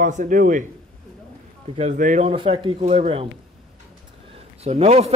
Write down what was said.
Constant, do we? Because they don't affect equilibrium. So no effect.